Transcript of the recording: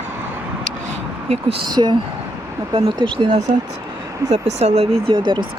Якось, напевно, тиждень назад записала відео, де розказала.